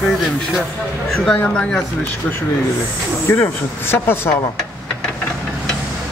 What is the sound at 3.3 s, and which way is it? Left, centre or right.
Speech, left.